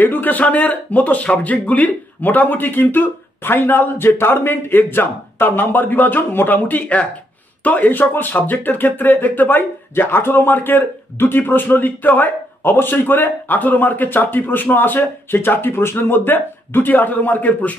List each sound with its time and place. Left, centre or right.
0.0 s speech: left